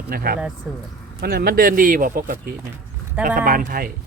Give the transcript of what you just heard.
นะครับ คนละสูตร มันเดินดีบ่ปกติเนี่ย แต่ว่า รัฐบาลไทย